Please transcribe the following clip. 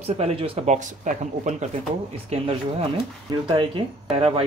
सबसे पहले जो इसका बॉक्स पैक हम ओपन करते हैं तो इसके अंदर जो है हमें मिलता है कि टेराबाइट।